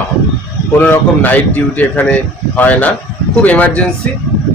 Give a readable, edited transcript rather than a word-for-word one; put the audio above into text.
হবে। কোনো রকম নাইট ডিউটি এখানে হয় না, খুব এমার্জেন্সি।